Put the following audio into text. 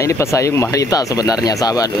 Ini pesayung Marita sebenarnya sahabat.